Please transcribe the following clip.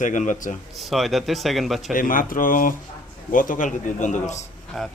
Second বাচ্চা। 6 দাঁতের second বাচ্চা। এই মাত্র গতকালকে দুধ বন্ধ করছে। আচ্ছা।